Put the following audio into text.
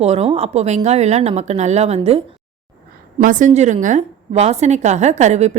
போகிறோம். அப்போது வெங்காயம்லாம் நமக்கு நல்லா வந்து மசிஞ்சிருங்க. வாசனைக்காக கருவேப்பிலை.